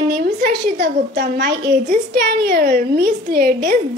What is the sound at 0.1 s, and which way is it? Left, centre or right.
A woman's voice, right.